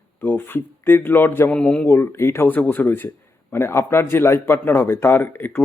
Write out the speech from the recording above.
তো ফিফথের লর্ড যেমন মঙ্গল 8 হাউসে বসে রয়েছে, মানে আপনার যে লাইফ পার্টনার হবে তার একটু।